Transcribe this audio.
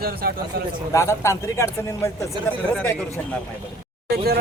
दादा, तांत्रिक अडचणींमध्ये तहसीलदार खरंच काय करू शकणार नाही बरं.